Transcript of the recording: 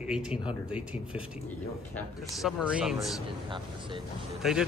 1800, 1850. You don't cap your The submarines. Submarine didn't have to save the ship. They didn't.